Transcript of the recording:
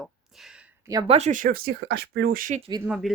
Я бачу, що всіх аж плющить від мобілізації.